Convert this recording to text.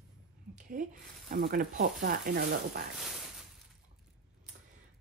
Okay, and we're going to pop that in our little bag.